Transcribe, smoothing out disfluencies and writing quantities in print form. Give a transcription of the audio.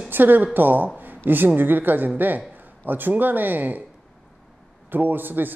17일부터 26일까지인데 중간에 들어올 수도 있습니다.